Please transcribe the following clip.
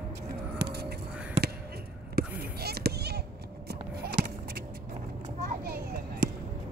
You can't see it. Oh, dang it.